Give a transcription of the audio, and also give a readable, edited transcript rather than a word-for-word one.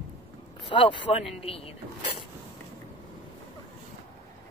How fun indeed.